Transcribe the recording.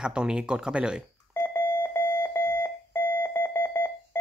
ครับตรงนี้กดเข้าไปเลย